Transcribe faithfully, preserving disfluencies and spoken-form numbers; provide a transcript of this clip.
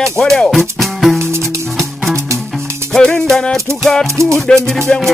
Koreo. Karindana tuka tu dembiri bengo.